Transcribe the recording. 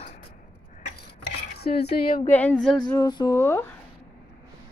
Susu, you've got Angel Susu.